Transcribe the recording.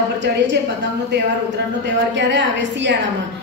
પર ચડીએ છીએ. પતંગનો તહેવાર, ઉત્તરાયણનો તહેવાર ક્યારે આવે? શિયાળામાં.